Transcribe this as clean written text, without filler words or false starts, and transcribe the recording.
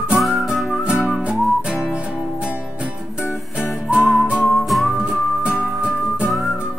(no speech)